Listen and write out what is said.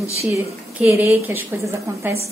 Gente querer que as coisas aconteçam.